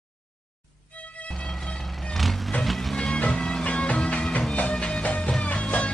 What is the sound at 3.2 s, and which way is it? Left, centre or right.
Music, left.